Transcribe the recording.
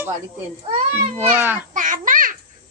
বাড়িতে। বাহ।